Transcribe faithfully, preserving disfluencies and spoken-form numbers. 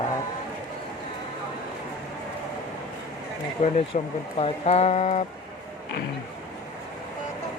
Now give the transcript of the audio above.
ให้เพื่อนได้ชมกันไปครับ